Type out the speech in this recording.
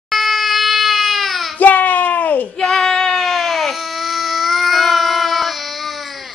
Yay! Yay!